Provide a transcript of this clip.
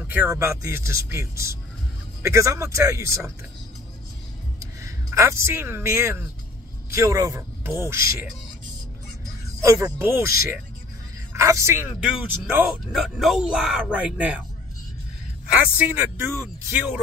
Care about these disputes. Because I'm going to tell you something. I've seen men killed over bullshit. Over bullshit. I've seen dudes, no lie right now. I seen a dude killed.